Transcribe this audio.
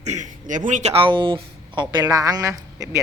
เดี๋ยวพรุ่งนี้จะเอาออกไปล้างนะไปเปลี่ยน